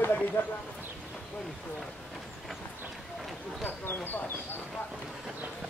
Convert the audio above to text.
Quella che già abbiamo. Quelli sono. È successo l'anno fatto.